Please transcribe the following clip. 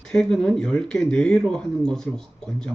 태그는 10개 내로 하는 것을 권장.